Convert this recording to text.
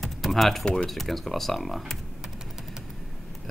De här två uttrycken ska vara samma.